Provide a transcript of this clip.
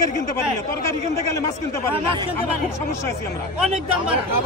কিনতে পারি না, তরকারি কিনতে গেলে মাছ কিনতে পারি না, খুব সমস্যা আছে আমরা, অনেক দাম।